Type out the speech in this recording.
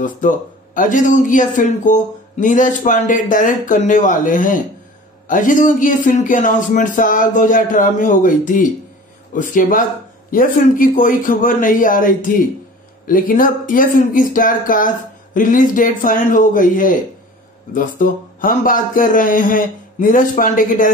दोस्तों, अजय देवगन की यह फिल्म को नीरज पांडे डायरेक्ट करने वाले हैं। अजय देवगन की यह फिल्म की अनाउंसमेंट साल 2018 में हो गई थी। उसके बाद यह फिल्म की कोई खबर नहीं आ रही थी, लेकिन अब यह फिल्म की star cast release date final हो गई है। दोस्तों, हम बात कर रहे हैं नीरज पांडे के।